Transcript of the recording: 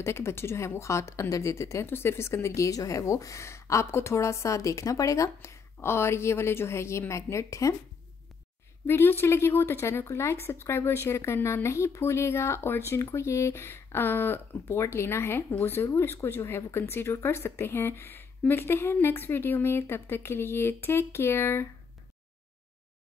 होता है कि बच्चे जो है वो हाथ अंदर दे देते हैं, तो सिर्फ इसके अंदर ये जो है वो आपको थोड़ा सा देखना पड़ेगा। और ये वाले जो है ये मैग्नेट हैं। वीडियो अच्छी लगी हो तो चैनल को लाइक, सब्सक्राइब और शेयर करना नहीं भूलिएगा। और जिनको ये बोर्ड लेना है वो ज़रूर इसको जो है वो कंसीडर कर सकते हैं। मिलते हैं नेक्स्ट वीडियो में, तब तक के लिए टेक केयर।